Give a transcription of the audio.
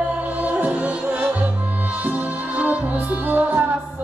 A tus brazos.